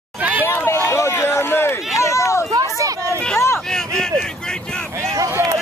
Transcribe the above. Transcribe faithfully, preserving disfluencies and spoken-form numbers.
Go, Jeremy! Cross it! Go! Great job, man.